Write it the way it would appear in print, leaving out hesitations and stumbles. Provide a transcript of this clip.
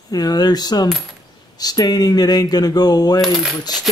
You know, there's some staining that ain't going to go away, but